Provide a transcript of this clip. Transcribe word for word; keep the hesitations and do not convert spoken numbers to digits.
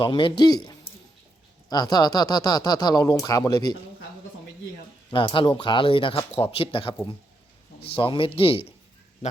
สองเมตรยี่ อ่าถ้าถ้าถ้าถ้าถ้าถ้าเรารวมขาหมดเลยพี่ ถ้ารวมขามันก็สองเมตรยี่ครับ อ่าถ้ารวมขาเลยนะครับ ขอบชิดนะครับผม สองเมตรยี่